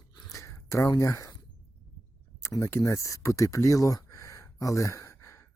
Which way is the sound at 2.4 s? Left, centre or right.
Left.